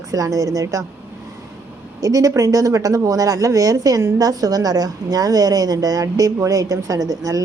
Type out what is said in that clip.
ാണ് വരുന്നത് കേട്ടോ. ഇതിന്റെ പ്രിന്റ് ഒന്നും പെട്ടെന്ന് പോകുന്നില്ല. അല്ല, വേറെ എന്താ സുഖം എന്നറിയോ? ഞാൻ വേറെ ചെയ്യുന്നുണ്ട്. അടിപൊളി ഐറ്റംസ് ആണിത്. നല്ല.